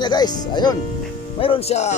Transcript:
Guys, ayun. Mayroon siya.